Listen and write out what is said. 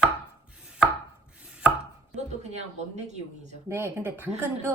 이것도 그냥 멋내기용이죠. 네, 근데 당근도.